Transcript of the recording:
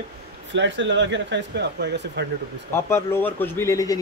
Flat से लगा के रखा है, इस पर आपको आएगा सिर्फ 100 रुपीज़ का। अपर लोअर कुछ भी ले लीजिए।